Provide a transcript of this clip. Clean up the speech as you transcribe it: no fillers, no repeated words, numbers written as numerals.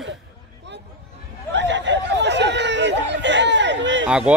Agora.